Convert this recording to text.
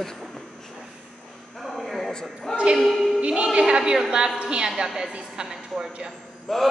What was it? Tim, you need to have your left hand up as he's coming towards you.